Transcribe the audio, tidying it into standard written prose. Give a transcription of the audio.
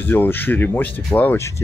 Сделали шире мостик, лавочки.